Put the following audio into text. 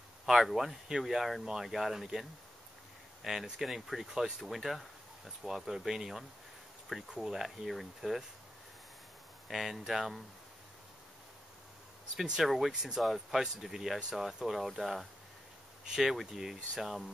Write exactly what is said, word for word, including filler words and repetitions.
Hi everyone, here we are in my garden again, and it's getting pretty close to winter. That's why I've got a beanie on. It's pretty cool out here in Perth. And um, it's been several weeks since I've posted a video, so I thought I'd uh, share with you some